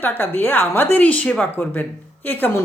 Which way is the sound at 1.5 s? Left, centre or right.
Left.